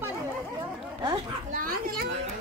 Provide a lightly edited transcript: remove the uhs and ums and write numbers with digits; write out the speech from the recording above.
¿Ah? La Ángela.